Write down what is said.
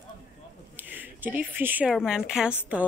Jadi Fisherman Castle.